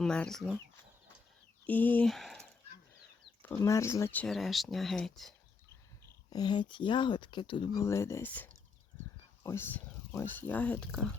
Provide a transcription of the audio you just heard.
Померзло. І померзла черешня геть. Геть ягодки тут були десь. Ось ягідка.